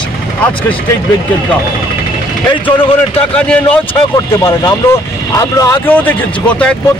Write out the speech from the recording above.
আজকে স্টেট ব্যাংকের গ্রাহক। এই জনগণের টাকা নিয়ে নয় ছয় করতে পারে না। আমরা আগেও দেখেছি, গত এক বছর।